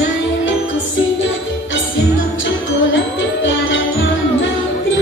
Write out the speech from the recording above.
En la cocina haciendo chocolate para la madrina.